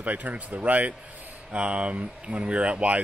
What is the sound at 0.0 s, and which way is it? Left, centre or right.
Speech, right.